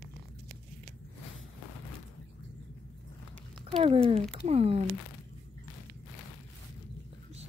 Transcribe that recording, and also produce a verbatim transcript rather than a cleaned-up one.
Carver, come on.